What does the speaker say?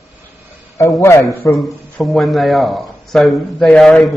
Away from when they are. So they are able